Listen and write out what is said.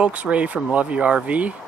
Folks, Ray from Love Your RV.